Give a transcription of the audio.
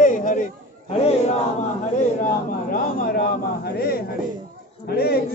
Hare Hare Rama Hare Rama Rama Rama Hare Hare Hare.